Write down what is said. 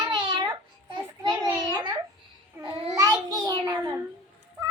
ചെയ്യണം, സബ്സ്ക്രൈബ് ചെയ്യണം, ലൈക്ക് ചെയ്യണം.